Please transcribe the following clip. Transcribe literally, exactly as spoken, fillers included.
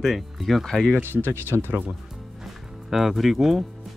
이거 갈기가 진짜 귀찮더라고요. 자, 그리고.